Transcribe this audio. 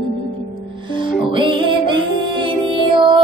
Within your